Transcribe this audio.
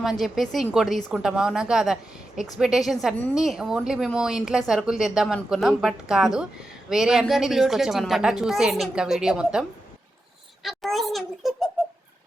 అని చెప్పేసి ఇంకోటి తీసుకుంటాం, అవునా కాదా? ఎక్స్పెక్టేషన్స్ అన్నీ ఓన్లీ మేము ఇంట్లో సరుకులు తెద్దాం అనుకున్నాం, బట్ కాదు, వేరే అన్నీ తీసుకొచ్చామన్నమాట. చూసేయండి ఇంకా వీడియో మొత్తం. భోజనం.